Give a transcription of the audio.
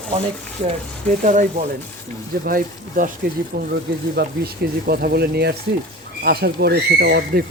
অনেক ক্রেতারাই বলেন যে ভাই 10 কেজি 15 কেজি বা 20 কেজি কথা বলে নিয়ে আসছি, আসার পরে সেটা অর্ধেক।